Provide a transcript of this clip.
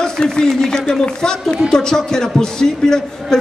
Nostri figli che abbiamo fatto tutto ciò che era possibile per